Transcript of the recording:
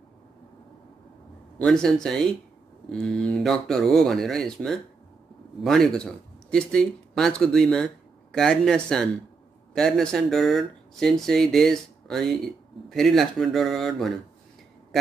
वानसान चाहिँ डक्टर हो भनेर यसमा भनेको छ। त्यस्तै 5को 2मा कारिना सान डट सेन्सेई देश अनि फेरि लास्टमा डट भन्यो।